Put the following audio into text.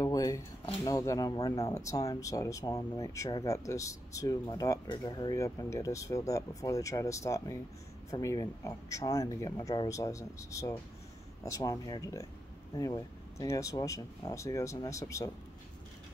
Way, I know that I'm running out of time, so I just wanted to make sure I got this to my doctor to hurry up and get this filled out before they try to stop me from even trying to get my driver's license. So that's why I'm here today. Anyway, thank you guys for watching. I'll see you guys in the next episode.